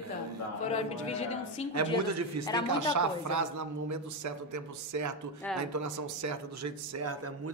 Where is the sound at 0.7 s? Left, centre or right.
Centre.